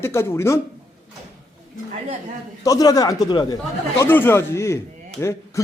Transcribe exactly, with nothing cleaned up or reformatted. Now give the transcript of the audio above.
때까지 우리는 떠들어야 돼, 안 떠들어야 돼? 떠들어줘야지. 예?